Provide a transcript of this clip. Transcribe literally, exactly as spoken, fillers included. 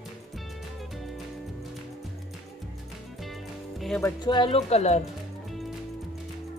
ये है बच्चों येलो कलर।